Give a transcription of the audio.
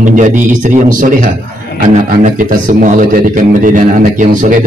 Menjadi istri yang soleha. Anak-anak kita semua Allah jadikan menjadi anak-anak yang soleh.